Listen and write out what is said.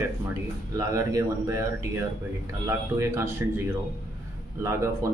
ಮಾಡಿ. Log ಆರ್ಗೆ 1 by r dr by theta, log ಟುಗೆ constant 0, log of 1.